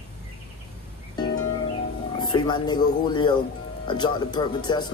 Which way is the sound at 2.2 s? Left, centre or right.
Centre.